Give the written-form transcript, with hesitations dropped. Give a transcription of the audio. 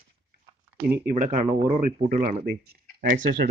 ഇനി ഇവിടെ കാണുന്ന ഓരോ റിപ്പോർട്ടുകളാണ്. ദേ ആക്സിലേഷൻ.